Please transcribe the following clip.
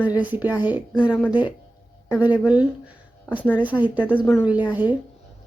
Recipe आहे. घरामध्ये available असणाऱ्या साहित्यातच बनवलेली आहे.